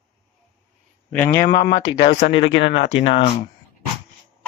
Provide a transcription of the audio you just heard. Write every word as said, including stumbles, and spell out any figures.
Yan ngayon mga kamatik, dahil sa nilagyan na natin ng